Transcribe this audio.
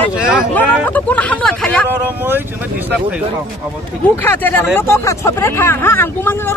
Norok to kono hamla khaya. Bukha jere no tokha chopre kha ha ang bumang.